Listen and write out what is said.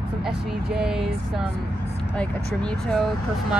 Some SVJs, some like a Tributo, Perfumado.